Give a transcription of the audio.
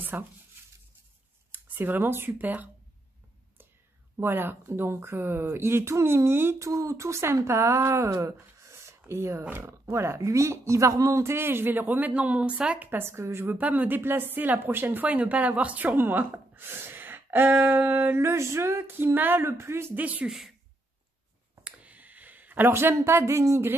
Ça, c'est vraiment super. Voilà, donc il est tout mimi, tout sympa. Voilà, lui, il va remonter et je vais le remettre dans mon sac parce que je veux pas me déplacer la prochaine fois et ne pas l'avoir sur moi. Le jeu qui m'a le plus déçu. Alors, j'aime pas dénigrer.